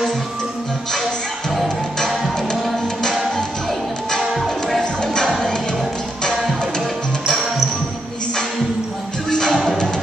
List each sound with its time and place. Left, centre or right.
2.0 s music: centre
4.2 s music: centre
5.0 s music: centre
9.5 s music: centre